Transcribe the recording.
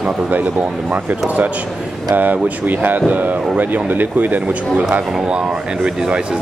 Not available on the market or such, which we had already on the Liquid and which we will have on all our Android devices.